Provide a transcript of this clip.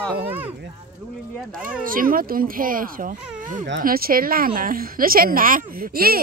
Chỉ mất tuần thế sao? Nó chế là nè, nó chế nè.